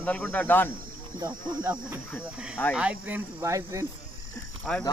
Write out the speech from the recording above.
Don. Hi. Hi friends, bye friends.